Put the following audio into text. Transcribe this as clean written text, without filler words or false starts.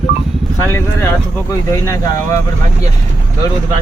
ખાલી કરે, હાથ પગ ધોઈ નાખ્યા. હવે આપણે ભાગ્યા ગળું.